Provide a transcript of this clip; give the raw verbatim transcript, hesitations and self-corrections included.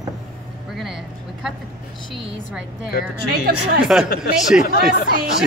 We're gonna, we cut the cheese right there. Cut the cheese. Make a blessing. Make a blessing.